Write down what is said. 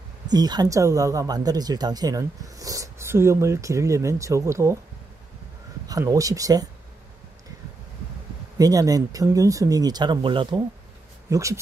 이 한자어가 만들어질 당시에는 수염을 기르려면 적어도 한 50세? 왜냐하면 평균 수명이 잘은 몰라도 60세.